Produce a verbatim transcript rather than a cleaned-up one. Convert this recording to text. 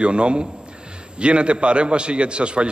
Νόμου γίνεται παρέμβαση για τις ασφαλιστικές.